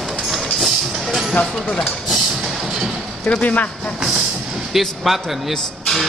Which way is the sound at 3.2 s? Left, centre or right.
Left.